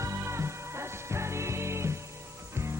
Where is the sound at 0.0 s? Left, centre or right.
Right.